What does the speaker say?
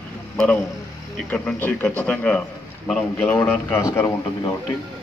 మనం ఇక్కడి నుంచి ఖచ్చితంగా మనం గెలవడానికి ఆస్కారం ఉంటుంది కాబట్టి.